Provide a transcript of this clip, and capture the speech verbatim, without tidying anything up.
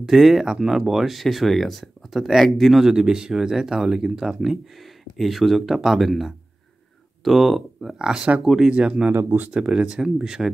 আপনার বয়স শেষ হয়ে গেছে, অর্থাৎ একদিনও যদি বেশি হয়ে যায় তাহলে কিন্তু আপনি এই সুযোগটা পাবেন না। তো আশা করি যে আপনারা বুঝতে পেরেছেন বিষয়টা।